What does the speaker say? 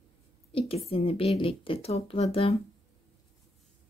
İkisini birlikte topladım.